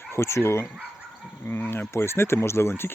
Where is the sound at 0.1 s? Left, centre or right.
Left.